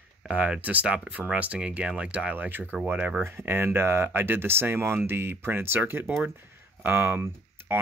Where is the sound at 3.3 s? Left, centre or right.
Right.